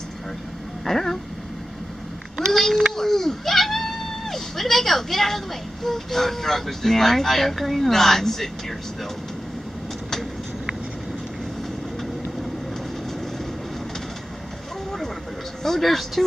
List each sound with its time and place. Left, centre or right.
0.8 s speech: centre
2.4 s a sound: centre
5.9 s speech: centre
15.6 s speech: centre